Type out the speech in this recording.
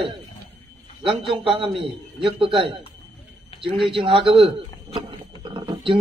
Gangjong pang ami nyükpü kai. Chingnyu chingha kübü.